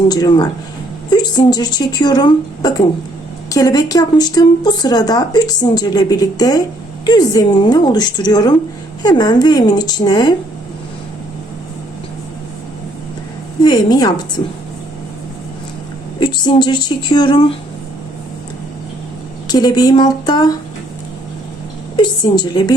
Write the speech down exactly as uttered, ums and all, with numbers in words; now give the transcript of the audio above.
Zincirim var. üç zincir çekiyorum. Bakın kelebek yapmıştım. Bu sırada üç zincirle birlikte düz zeminini oluşturuyorum. Hemen V'min içine V'mi yaptım. üç zincir çekiyorum. Kelebeğim altta. üç zincirle